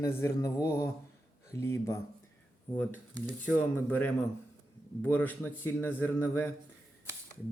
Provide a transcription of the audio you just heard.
Зернового хліба. От. Для цього ми беремо борошно цільнозернове.